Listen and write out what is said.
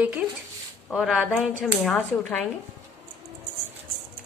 1 inch और आधा inch हम यहाँ से उठाएंगे।